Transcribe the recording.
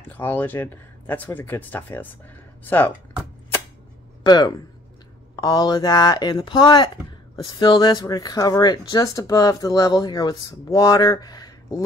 Collagen. That's where the good stuff is. So, boom. All of that in the pot. Let's fill this. We're going to cover it just above the level here with some water.